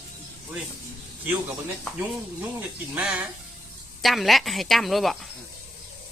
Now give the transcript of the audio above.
อุ้ย คิ้วกับเบิ่งเนี่ย ยุงอยากกินมา จ้ำและให้จ้ำเลยบ่